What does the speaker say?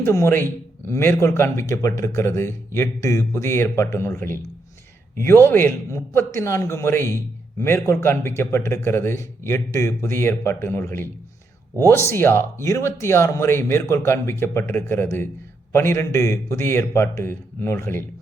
முறை மேற்கோள் காண்பிக்கப்பட்டிருக்கிறது 8 புதிய ஏற்பாட்டு நூல்களில். யோவேல் 34 முறை மேற்கோள் காண்பிக்கப்பட்டிருக்கிறது 8 புதிய ஏற்பாட்டு நூல்களில். ஓசியா 26 முறை மேற்கோள் காண்பிக்கப்பட்டிருக்கிறது 12 புதிய ஏற்பாட்டு நூல்களில்.